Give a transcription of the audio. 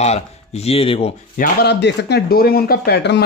ये देखो यहाँ पर आप देख सकते हैं डोरेमोन का पैटर्न।